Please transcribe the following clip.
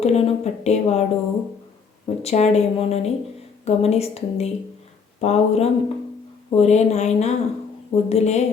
కోతులను పట్టేవాడు వచ్చాడేమోనని గమనిస్తుంది. పావురం ఒరే నాయనా వద్దులే.